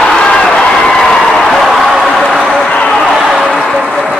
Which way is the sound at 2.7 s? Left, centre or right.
Centre.